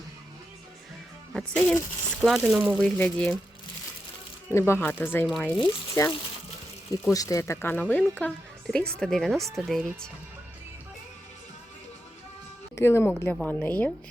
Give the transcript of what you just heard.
А це він в складеному вигляді, небагато займає місця і коштує така новинка 399. Килимок для ванної.